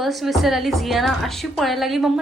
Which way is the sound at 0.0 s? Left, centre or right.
Centre.